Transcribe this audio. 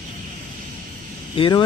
Îro.